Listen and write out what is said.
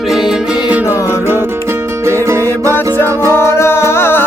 প্রেমে নরক, প্রেমে বাঁচা মরা।